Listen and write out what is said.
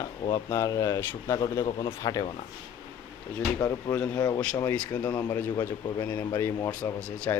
ও আপনার শুকনা কাটলে কখনো ফাটেও না। তো যদি কারো প্রয়োজন হয় অবশ্যই আমার স্ক্রিনে দেওয়া নাম্বারে যোগাযোগ করবেন। এই নাম্বারে এই হোয়াটসঅ্যাপ আছে, চাই।